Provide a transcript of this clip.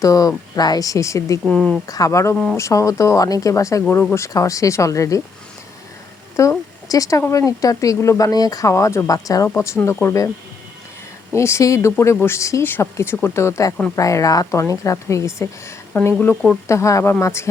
তো প্রায় শেষের দিক, খাবারও সম্ভবত অনেকের বাসায় গরু গোশ খাওয়া শেষ অলরেডি। তো চেষ্টা করবেন একটু একটু এগুলো বানিয়ে খাওয়া, যে বাচ্চারাও পছন্দ করবে। এই সেই দুপুরে বসছি সব কিছু করতে করতে এখন প্রায় রাত, অনেক রাত হয়ে গেছে। অনেকগুলো করতে হয়, আবার মাঝখানে।